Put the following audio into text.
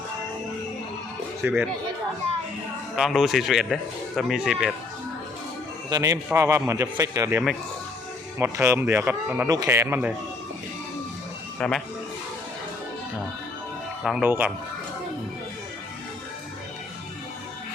11ลองดู41เด้จะมี11ตอนนี้พ่อว่าเหมือนจะฟิกแต่เดี๋ยวไม่ หมดเทอมเดี๋ยวก็มาดูแขนมันเลย ใช่ไหม ลองดูก่อน